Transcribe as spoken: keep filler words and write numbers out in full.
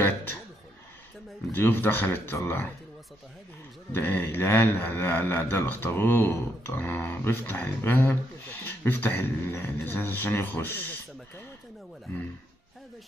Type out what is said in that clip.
جت الضيوف دخلت. الله، ده إيه؟ لا لا لا لا، ده الاخطبوط. آه بيفتح الباب، بيفتح ال- الازاز عشان يخش. مم.